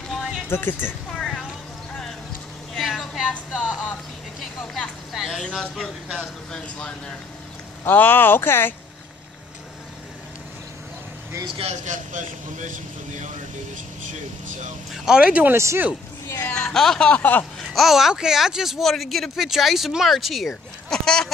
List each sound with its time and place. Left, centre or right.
0.1 s a sound: centre
0.5 s speech: left
1.1 s a sound: centre
2.7 s a sound: centre
3.5 s music: centre
4.4 s vehicle: centre
5.1 s speech: centre
7.8 s speech: left
14.9 s speech: centre
15.5 s speech: right
16.3 s speech: left
16.5 s speech: centre
17.2 s speech: left
17.6 s speech: centre